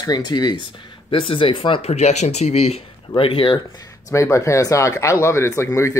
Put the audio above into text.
Screen TVs. This is a front projection TV right here. It's made by Panasonic. I love it. It's like a movie theater.